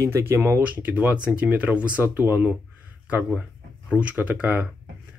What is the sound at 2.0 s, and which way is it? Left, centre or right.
Speech, right.